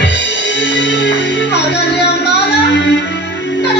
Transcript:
ಹಾಗಾದ್ರೆ ಆ ಮಾಲ.